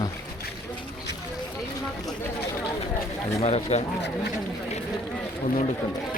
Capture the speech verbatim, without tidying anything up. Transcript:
ഹാജിമാരൊക്കെ വന്നുകൊണ്ടിരിക്കുന്നുണ്ട്.